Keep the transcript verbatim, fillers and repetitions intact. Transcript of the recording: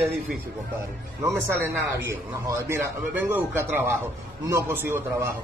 Es difícil, compadre. No me sale nada bien, no jodas. Mira, vengo a buscar trabajo, no consigo trabajo.